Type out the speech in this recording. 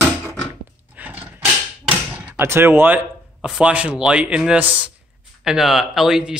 I tell you what, a flashing light in this and a LED